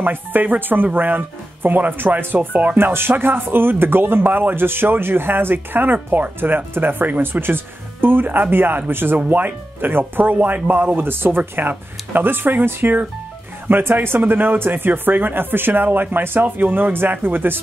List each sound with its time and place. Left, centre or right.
0.0 s speech: right
2.8 s speech: right